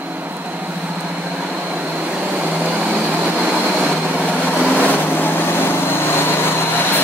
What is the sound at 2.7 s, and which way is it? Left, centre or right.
Vehicle, right.